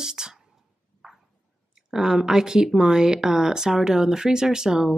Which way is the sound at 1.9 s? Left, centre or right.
Centre.